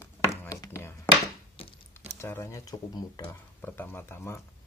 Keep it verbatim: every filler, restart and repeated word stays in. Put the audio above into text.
mengaitnya. Caranya cukup mudah. Pertama-tama